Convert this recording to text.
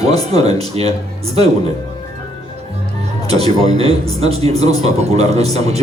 Własnoręcznie z wełny. W czasie wojny znacznie wzrosła popularność samodzielnej.